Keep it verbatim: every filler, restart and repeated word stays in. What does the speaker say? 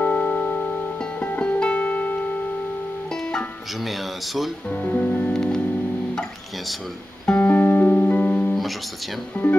Je mets un sol, qui est un sol majeur septième.